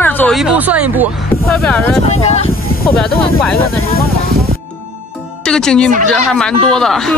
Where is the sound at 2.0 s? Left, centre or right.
Centre.